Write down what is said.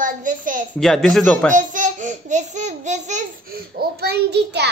This is. Yeah, this is open. This is open the tap.